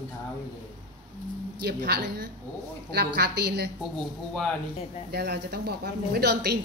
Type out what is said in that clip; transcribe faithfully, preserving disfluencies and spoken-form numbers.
เท้าอยู่เลย เหยียบพระเลยนะ โอ้ย หลับคาตีนเลย ผู้วงผู้ว่านี่ เดี๋ยวเราจะต้องบอกว่ามึงไม่โดนตีน